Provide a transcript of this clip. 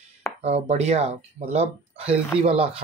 बढ़िया मतलब हेल्दी वाला।